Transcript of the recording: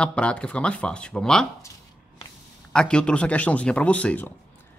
Na prática fica mais fácil. Vamos lá? Aqui eu trouxe uma questãozinha para vocês, ó.